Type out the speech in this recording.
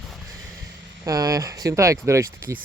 Сінтайкс, до речі, такий.